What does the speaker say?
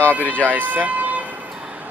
Tabiri caizse.